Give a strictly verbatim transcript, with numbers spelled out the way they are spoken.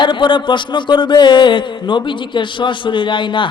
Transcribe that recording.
এরপরে প্রশ্ন করবে, নবীজিকে সশরীরে আইনা।